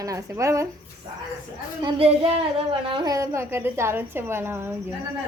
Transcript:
બનાવશે, બરાબર? બે જણા તો બનાવશે, ભાખર તો ચાલુ જ છે બનાવવાનું. જો.